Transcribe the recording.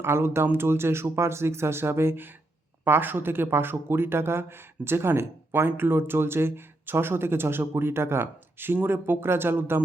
আলুর দাম চলছে সুপার সিক্স হিসাবে 500 থেকে 520 টাকা, যেখানে পয়েন্ট লোড চলছে 600 থেকে 620 টাকা। সিঙ্গুরে পোখরাজ আলুর দাম।